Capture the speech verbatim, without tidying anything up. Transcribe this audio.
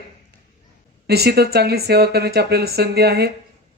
निश्चितच चांगली सेवा करण्याची आपल्याला संधी आहे.